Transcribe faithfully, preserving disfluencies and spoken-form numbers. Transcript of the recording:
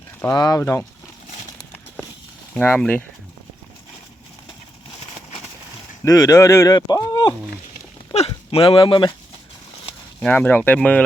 ป้าพี่น้อง งามเลย ดื้อเด้อดื้อเด้อป้า เมื่อเมื่อเมื่อไหม งามพี่น้องเต็มมือ.